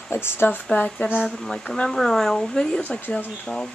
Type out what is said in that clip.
Like stuff back that happened. Like, remember my old videos, like 2012?